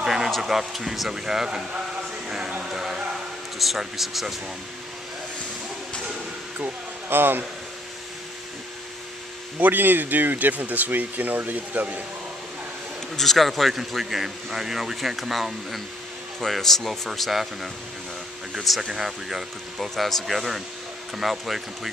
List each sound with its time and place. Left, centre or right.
0.0 s music: centre
0.4 s speech: centre
2.2 s music: centre
3.5 s a man's voice: centre
6.6 s speech: right
9.6 s speech: right
13.1 s a man's voice: centre
17.3 s a man's voice: centre
18.8 s speech: centre
20.0 s a man's voice: centre